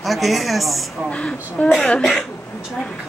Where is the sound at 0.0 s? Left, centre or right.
Centre.